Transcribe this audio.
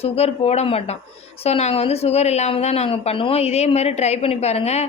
Sugar போட மாட்டோம். So நாங்கள் வந்து சுகர் இல்லாமல் தான் நாங்கள் பண்ணுவோம். இதே மாதிரி ட்ரை பண்ணி பாருங்கள்.